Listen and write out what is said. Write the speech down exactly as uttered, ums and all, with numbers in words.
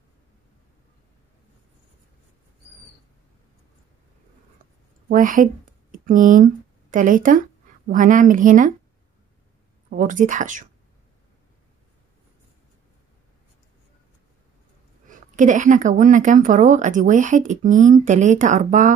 واحد اتنين تلاتة، وهنعمل هنا غرزة حشو. كده إحنا كونا كام فراغ؟ ادي واحد اتنين تلاتة أربعة.